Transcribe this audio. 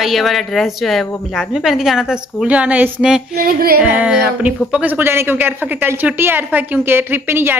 ये वाला ड्रेस जो है वो मिलाद में पहन के जाना था, स्कूल जाना है इसने अपनी फुप्पो के स्कूल जाना है, क्योंकि अरफा के कल छुट्टी है। अरफा क्योंकि ट्रिप पे नहीं जा।